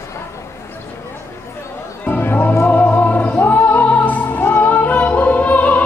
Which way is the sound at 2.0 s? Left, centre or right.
Left.